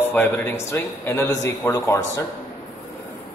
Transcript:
Vibrating string, NL is equal to constant.